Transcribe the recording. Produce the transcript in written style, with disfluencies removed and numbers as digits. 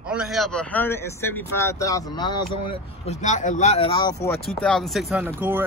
Only have 175,000 miles on it, which is not a lot at all for a 2600 Accord.